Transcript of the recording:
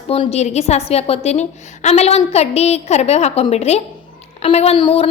Spoon ಜೀರಿಗೆ ಸಾಸಿವೆ ಹಾಕೋತೀನಿ. ಆಮೇಲೆ ಒಂದು ಕಡ್ಡಿ ಕರಿಬೇವು ಹಾಕೊಂಬಿಡ್ರಿ. ಆಮ್ಯಾಗ ಒಂದು 3.